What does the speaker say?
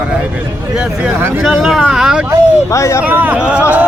ভাই, আপনি।